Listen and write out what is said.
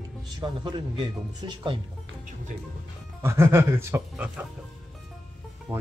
시간 흐르는 게 너무 순식간입니다. 평생인 거죠. 그렇죠. 와.